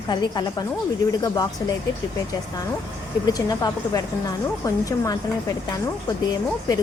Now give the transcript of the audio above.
Curry కలపను, విడివిడిగా బాక్సులు అయితే ప్రిపేర్ చేస్తాను. ఇప్పుడు చిన్న పాపకు పెడుతున్నాను, కొంచెం మాత్రమే పెడతాను. కొద్దిగా ఏమో పెరుగు.